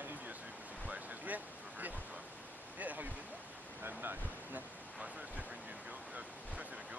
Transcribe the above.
India's an interesting place, hasn't it? For a very long time. Yeah, have you been there? No. No. My first ever Indian girl, first ever girl.